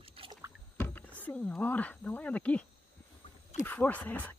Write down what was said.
Senhora, dá uma olhada aqui. Que força é essa aqui?